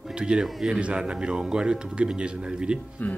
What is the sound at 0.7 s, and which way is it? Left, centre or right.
A man's voice, right.